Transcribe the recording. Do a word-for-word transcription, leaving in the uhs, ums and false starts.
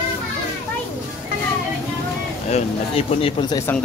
Ayun, nag-ipon-ipon sa isang